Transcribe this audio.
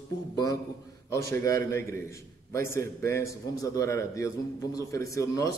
Por banco ao chegarem na igreja. Vai ser bênção, vamos adorar a Deus, vamos oferecer o nosso